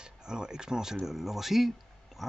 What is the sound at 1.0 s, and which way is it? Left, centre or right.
Speech, centre.